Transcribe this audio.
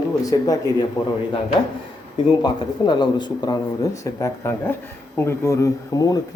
ஒரு setback area போகிற வழி தாங்க. இதுவும் பார்க்கறதுக்கு நல்ல ஒரு சூப்பரான ஒரு செட்பேக் தாங்க. உங்களுக்கு ஒரு 3க்கு